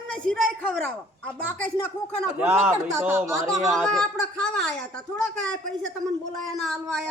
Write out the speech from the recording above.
સિરાઈ ખવડાવો. આ બાકેશના ખોખાના ખોખા અલ્યા, ભાઈ તો કરતા હતા. આ તો મારી આમાં આપણે ખાવા આયા હતા, થોડા કાંઈ પૈસા તમને બોલાયા ના હાલવા આયા.